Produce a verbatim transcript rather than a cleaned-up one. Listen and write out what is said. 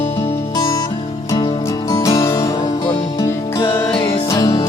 คนที่เคยสัญ